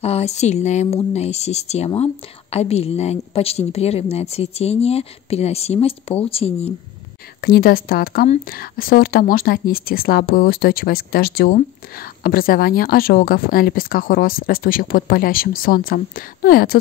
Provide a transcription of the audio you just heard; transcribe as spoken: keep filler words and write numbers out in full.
Сильная иммунная система, обильное, почти непрерывное цветение, переносимость полутени. К недостаткам сорта можно отнести слабую устойчивость к дождю, образование ожогов на лепестках у роз, растущих под палящим солнцем, ну и отсутствие